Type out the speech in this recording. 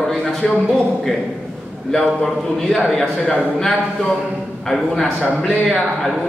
Coordinación busque la oportunidad de hacer algún acto, alguna asamblea, algún